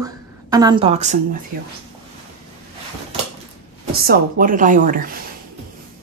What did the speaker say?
An unboxing with you. So what did I order?